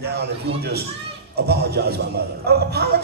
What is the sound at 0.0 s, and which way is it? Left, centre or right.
A man's voice, right.